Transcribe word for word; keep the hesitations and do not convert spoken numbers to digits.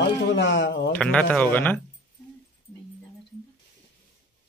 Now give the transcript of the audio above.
ठंडा था होगा ना? नहीं ज्यादा ठंडा।